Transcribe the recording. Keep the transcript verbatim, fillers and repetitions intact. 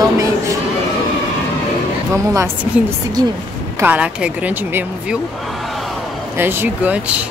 Realmente. Vamos lá, seguindo, seguindo. Caraca, é grande mesmo, viu? É gigante.